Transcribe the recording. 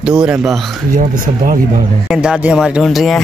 दूर है बाग। यहाँ पे सब बाग ही बाग है। दादी हमारी ढूंढ रही है।